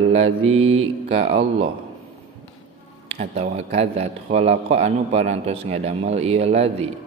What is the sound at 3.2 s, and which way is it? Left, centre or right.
Speech, right.